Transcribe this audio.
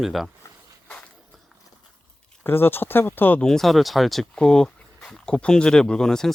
그래서 첫 해부터 농사를 잘 짓고 고품질의 물건을